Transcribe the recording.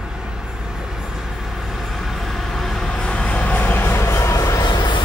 (no speech)